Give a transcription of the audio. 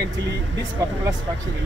This particular structure.